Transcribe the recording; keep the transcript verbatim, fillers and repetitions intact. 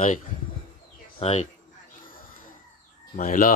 Hi. Hi. Milo.